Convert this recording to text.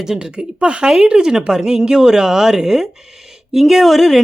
இருக்குது. இப்போ ஹைட்ரஜனை பாருங்கள், இங்கே ஒரு 6, இங்கே ஒரு